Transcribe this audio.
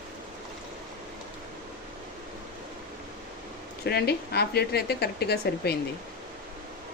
చూడండి, half litre అయితే కరెక్ట్గా సరిపోయింది.